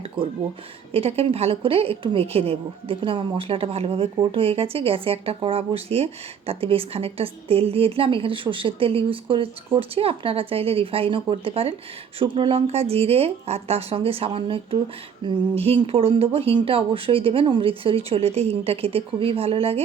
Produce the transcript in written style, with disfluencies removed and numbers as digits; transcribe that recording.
করব। এটাকে আমি ভালো করে একটু মেখে নেব। দেখুন আমার মশলাটা ভালোভাবে কোট হয়ে গেছে। গ্যাসে একটা কড়া বসিয়ে তাতে বেশ খানিকটা তেল দিয়ে দিলাম। এখানে সর্ষের তেল ইউজ করছি, আপনারা চাইলে রিফাইনও করতে পারেন। শুকনো লঙ্কা, জিরে আর তার সঙ্গে সামান্য একটু হিং ফোড়ন দেবো। হিংটা অবশ্যই দেবেন, অমৃতসরি ছোলেতে হিংটা খেতে খুবই ভালো লাগে।